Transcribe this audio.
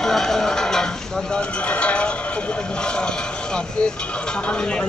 Kaya pala natin yan, dadaan dito sa pupunta dito sa parke. Sa kami.